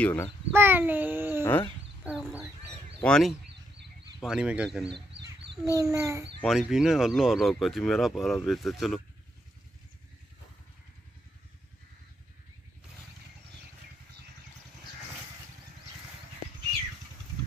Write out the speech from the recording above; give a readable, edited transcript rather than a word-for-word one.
होना। पानी। हाँ? पानी। पानी में क्या करना है? पीना। पानी पीना है? अल्लाह अल्लाह का जी मेरा पारा बेहतर। चलो।